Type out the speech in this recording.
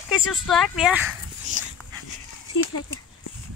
Kan I se, hvor stærk vi er? 10 knægte.